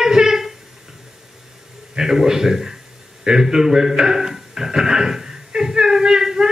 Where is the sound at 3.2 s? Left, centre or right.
Centre.